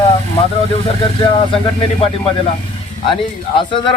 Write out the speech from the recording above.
माधवराव देवसरकरच्या संघटनेने पाठिंबा दिला आणि असं जर.